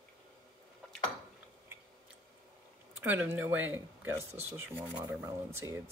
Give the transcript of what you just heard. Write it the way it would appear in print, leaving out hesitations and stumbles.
I would have no way guessed this was from watermelon seeds.